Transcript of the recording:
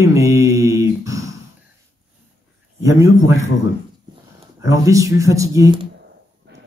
Mais il y a mieux pour être heureux. Alors déçu, fatigué.